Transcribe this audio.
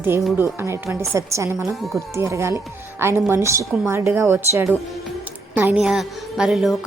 దేవుడు అనేటువంటి సత్యాన్ని మనం గుర్తు ఎరగాలి. ఆయన మనుష్య కుమారుడిగా వచ్చాడు. ఆయన మరి.